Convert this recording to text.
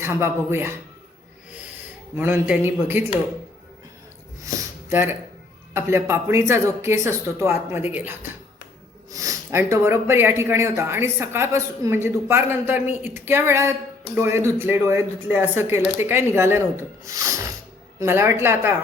थांबा बघूया. म्हणून त्यांनी बघितलं तर आपल्या पापणीचा जो केस असतो तो आतमध्ये गेला होता आणि तो बरोबर या ठिकाणी होता. आणि सकाळपासून म्हणजे दुपारनंतर मी इतक्या वेळा डोळे धुतले, डोळे धुतले, असं केलं, ते काही निघालं नव्हतं. मला वाटलं आता.